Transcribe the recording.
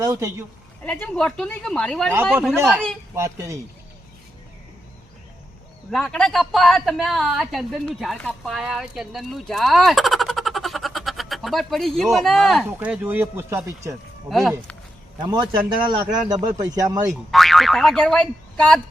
એવું થઈ ગયું. એટલે જેમ ગોઠતું નહીં કે મારી વાળી મારી આ ગોઠવું લે. મને મારી. વાત કરી. લાકડા કાપવા આયા તમે, આ ચંદનનું ઝાડ કાપવા આયા, ચંદનનું ઝાડ ખબર પડી ગઈ મને. જો, મારા છોકરે જોઈએ પુષ્પા પિક્ચર. એમાં ચંદનના લાકડા ડબલ પૈસા મળી. તો તારા ઘેર વાઈને કાપ.